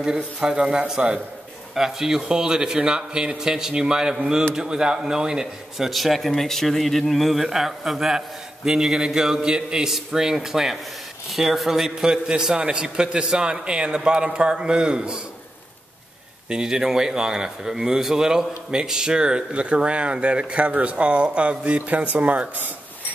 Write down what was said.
Get it tight on that side. After you hold it, if you're not paying attention, you might have moved it without knowing it. So check and make sure that you didn't move it out of that. Then you're going to go get a spring clamp. Carefully put this on. If you put this on and the bottom part moves, then you didn't wait long enough. If it moves a little, make sure, look around, that it covers all of the pencil marks.